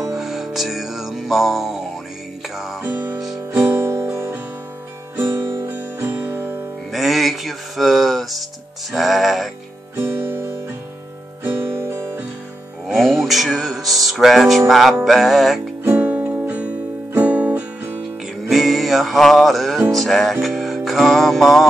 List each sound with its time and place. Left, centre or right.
0.1 s music: centre
2.8 s music: right
5.1 s music: right
6.9 s music: centre
9.9 s music: right
11.4 s guitar: right
12.8 s music: centre
15.8 s music: right
18.5 s music: centre